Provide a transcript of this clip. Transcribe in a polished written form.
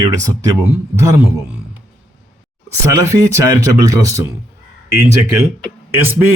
സത്യവും ധർമ്മവും. സലഫി charitable ട്രസ്റ്റും Eenchakkal SB.